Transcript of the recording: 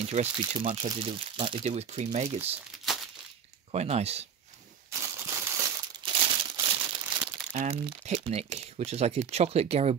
Recipe too much, I did it like they did with Cream Magus. Quite nice. And Picnic, which is like a chocolate.